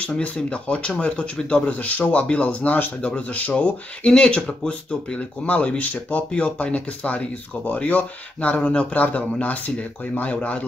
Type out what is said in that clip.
Mislim da hoćemo, jer to će biti dobro za show, a Bilal zna šta je dobro za show i neće propustiti tu priliku. Malo i više popio, pa i neke stvari izgovorio. Naravno, ne opravdavamo nasilje koje je Maja uradila.